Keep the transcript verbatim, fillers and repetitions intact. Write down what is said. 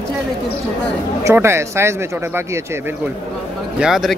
लेकिन छोटा है, छोटा है, साइज में छोटा है, बाकी अच्छे है बिल्कुल। याद रख।